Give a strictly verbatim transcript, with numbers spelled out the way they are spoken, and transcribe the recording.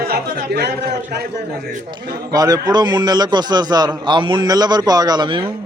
వారు ఎప్పుడో మూడు నెలలకు వస్తారు సార్. ఆ మూడు నెలల వరకు ఆగాల మేము?